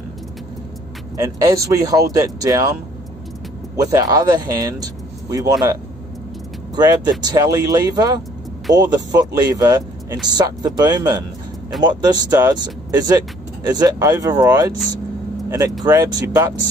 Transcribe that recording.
And as we hold that down with our other hand, we want to grab the Telelever or the foot lever and suck the boom in. And what this does is it overrides and it grabs your butt.